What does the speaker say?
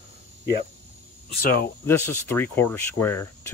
Yep. So this is 3/4 square.